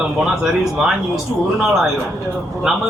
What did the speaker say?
போனால் சர்வீஸ் வாங்கி வச்சுட்டு ஒரு நாள் ஆயிரும். நம்ம.